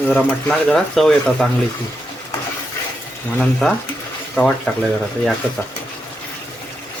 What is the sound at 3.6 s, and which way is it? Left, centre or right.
Speech, centre.